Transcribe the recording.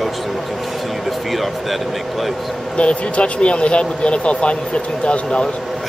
Coaches, and we can continue to feed off of that and make plays. Then if you touch me on the head, would the NFL fine you $15,000?